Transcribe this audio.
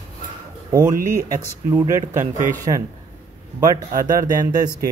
Only excluded confession, but other than the